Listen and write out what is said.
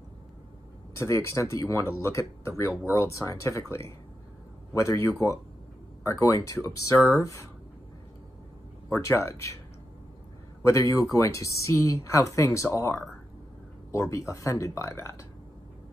To the extent that you want to look at the real world scientifically, whether you are going to observe or judge, whether you are going to see how things are or be offended by that.